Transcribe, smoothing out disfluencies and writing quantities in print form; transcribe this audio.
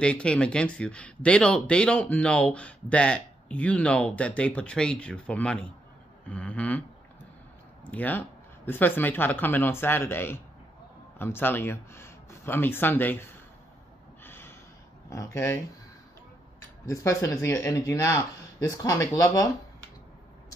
They came against you. They don't know that you know that they betrayed you for money. Yeah. This person may try to come in on Saturday. I'm telling you. I mean Sunday. Okay. This person is in your energy now. This karmic lover.